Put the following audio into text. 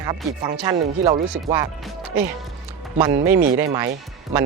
ครับอีกฟังก์ชันหนึ่งที่เรารู้สึกว่า เอ๊ะ มันไม่มีได้ไหม มัน